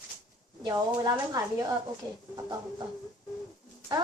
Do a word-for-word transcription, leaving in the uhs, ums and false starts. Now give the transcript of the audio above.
เดี๋ยวเวลาแม่งผ่านไปเยอะครับโอเคเอาต่อต่อ